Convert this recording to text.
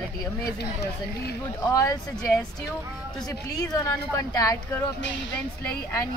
Amazing person. We would all suggest you, تسیں please اوہناں نوں contact کرو اپنے ایونٹس لئی اینڈ۔